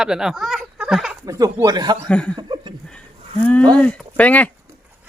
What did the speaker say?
เลยเอา มันตัวปวดเลยครับ เป็นไง